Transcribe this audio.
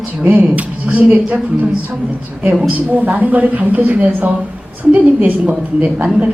네. 그런데 이 작품 통해서 처음 됐죠. 네, 혹시 뭐 많은 거를 가르쳐 주면서 선배님 되신 것 같은데 많은 걸.